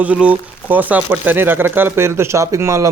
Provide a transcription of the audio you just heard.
బ్లౌజులు, కోసాపట్టు అని రకరకాల పేర్లతో షాపింగ్ మాల్లో.